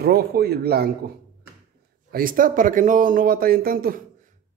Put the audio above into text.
Rojo y el blanco. Ahí está, para que no batallen tanto.